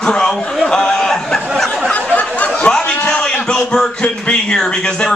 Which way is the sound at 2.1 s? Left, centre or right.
Left.